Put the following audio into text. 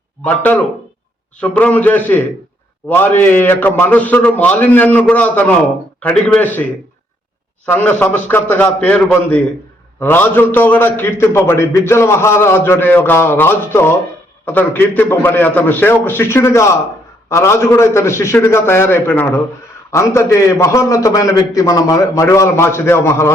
బట్టలు శుభ్రం చేసి వారి యొక్క మనస్సును మాలిన్యాన్ని కూడా అతను కడిగివేసి సంఘ సంస్కర్తగా పేరు పొంది రాజులతో కూడా కీర్తింపబడి బిజ్జల మహారాజు అనే ఒక రాజుతో అతను కీర్తింపబడి అతను సేవకు శిష్యుడిగా, ఆ రాజు కూడా ఇతను శిష్యుడిగా తయారైపోయినాడు. అంతటి మహోన్నతమైన వ్యక్తి మన మడివాళ మాచిదేవ మహారాజు.